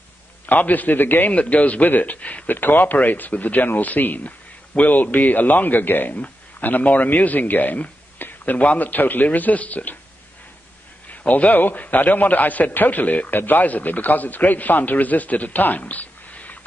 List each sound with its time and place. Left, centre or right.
0.5 s a man's voice: left
11.1 s a man's voice: left